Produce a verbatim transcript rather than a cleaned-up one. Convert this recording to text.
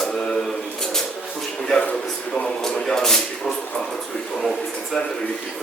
Хочу подякувати свідомим громадянам, які просто там працюють в тому офісний центр, які